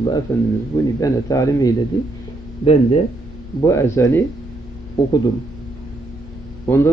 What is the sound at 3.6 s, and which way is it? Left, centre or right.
Speech, centre.